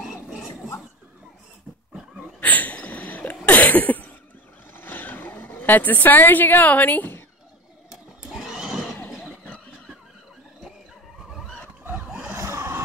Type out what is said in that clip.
That's as far as you go, honey.